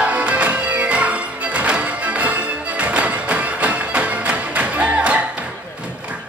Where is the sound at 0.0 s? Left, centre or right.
Right.